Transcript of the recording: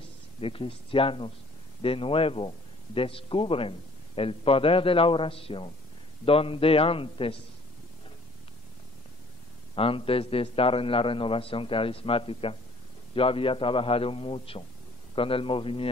De cristianos de nuevo descubren el poder de la oración, donde antes de estar en la renovación carismática, yo había trabajado mucho con el movimiento.